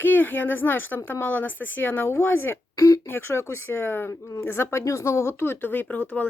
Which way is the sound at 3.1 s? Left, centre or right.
Left.